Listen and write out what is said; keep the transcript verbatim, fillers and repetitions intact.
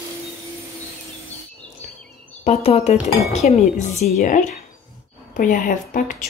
Patatet i kemi zier, po ja hedh pak.